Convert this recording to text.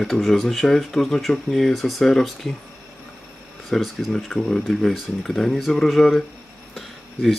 Это уже означает, что значок не СССРовский. СССРовский значковые Эдельвейсы никогда не изображали. Здесь.